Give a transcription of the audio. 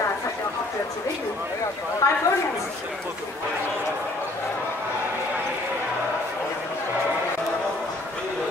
Hat er auch aufgehört zu regnen. Bei Podiums.